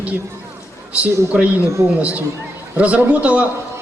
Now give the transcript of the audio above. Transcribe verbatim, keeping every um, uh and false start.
Всей Украины полностью. Разработала.